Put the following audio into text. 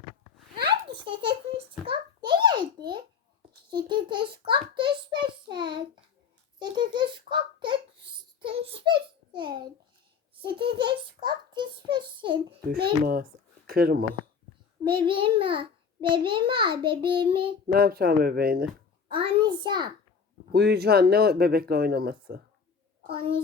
Hangi stetoskop değildi? Stetoskop düşmesin. Stetoskop düşmesin. Stetoskop düşmesin. Düşmez. Kırma. Bebeğimi, bebeğimi, bebeğimi Ne yapacaksın bebeğini? Oynayacağım. Uyuyacaksın, ne o bebekle oynaması? Oynayacağım.